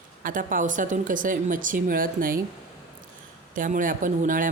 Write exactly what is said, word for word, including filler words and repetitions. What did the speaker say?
आता पावसातून कसं मच्छी मिळत नाही, त्यामुळे आपण उन्हाळ्या.